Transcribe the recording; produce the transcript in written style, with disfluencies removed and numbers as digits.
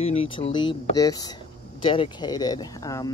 You need to leave this dedicated.